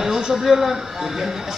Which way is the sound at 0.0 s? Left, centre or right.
Centre.